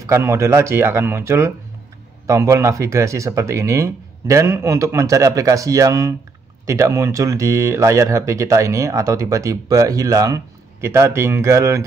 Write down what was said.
Mode laci akan muncul tombol navigasi seperti ini. Dan untuk mencari aplikasi yang tidak muncul di layar HP kita ini atau tiba-tiba hilang, kita tinggal